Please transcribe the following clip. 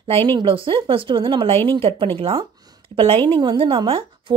Lining blouse. First வந்து நம்ம lining cut பண்ணிக்கலாம். இப்போ லைனிங் வந்து நம்ம